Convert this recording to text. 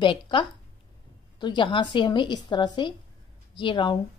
Back का। तो यहाँ से हमें इस तरह से ये राउंड